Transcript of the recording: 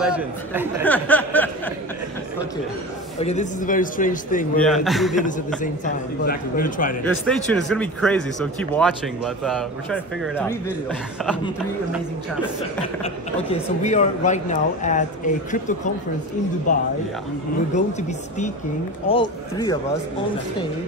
Legends. Okay, this is a very strange thing. We're three videos at the same time. Exactly. We're gonna try it. Yeah, stay tuned. It's gonna be crazy, so keep watching. But we're trying to figure it out. Three videos on three amazing channels. Okay, so we are right now at a crypto conference in Dubai. Yeah. We're going to be speaking, all three of us, on stage.